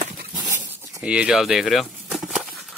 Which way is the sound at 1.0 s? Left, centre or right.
Centre.